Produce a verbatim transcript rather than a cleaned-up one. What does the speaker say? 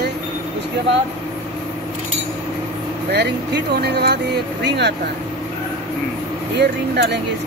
उसके बाद bearing fit होने के बाद ये एक रिंग आता है, ये रिंग डालेंगे।